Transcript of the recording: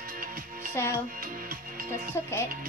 So, just took it.